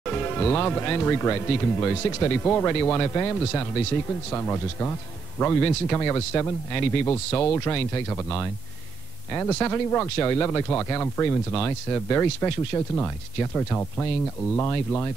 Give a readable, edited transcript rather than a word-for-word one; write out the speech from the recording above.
Love and Regret, Deacon Blue. 6:34, Radio 1 FM, the Saturday Sequence. I'm Roger Scott. Robbie Vincent coming up at 7. Andy Peoples' Soul Train takes off at 9. And the Saturday Rock Show, 11 o'clock. Alan Freeman tonight. A very special show tonight. Jethro Tull playing live, live,